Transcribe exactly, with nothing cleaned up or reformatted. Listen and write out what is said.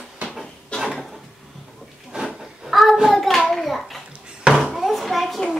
Oh my God, look. I just vacuum.